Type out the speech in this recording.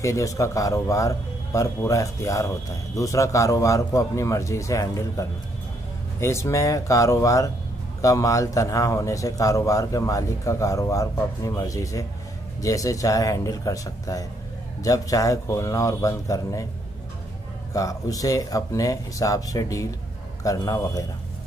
के लिए उसका कारोबार पर पूरा इख्तियार होता है। दूसरा, कारोबार को अपनी मर्ज़ी से हैंडल करना। इसमें कारोबार का माल तनहा होने से कारोबार के मालिक का कारोबार को अपनी मर्ज़ी से जैसे चाहे हैंडल कर सकता है, जब चाहे खोलना और बंद करने का, उसे अपने हिसाब से डील करना वगैरह।